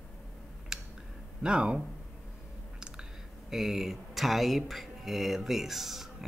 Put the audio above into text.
Now type this.